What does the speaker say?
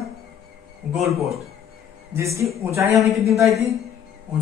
Goal post, जिसकी ऊंचाई हमने कितनी बताई थी?